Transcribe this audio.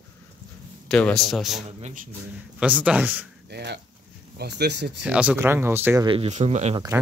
Digga, was ist das? 300 Menschen drin. Was ist das? Ja, was ist das jetzt hier? Achso, Krankenhaus, Digga, wir filmen einfach Krankenhaus.